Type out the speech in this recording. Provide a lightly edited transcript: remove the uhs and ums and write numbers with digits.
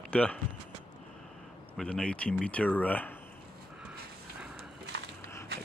With an 80 meter.